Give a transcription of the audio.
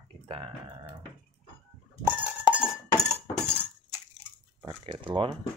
Kita pakai telur.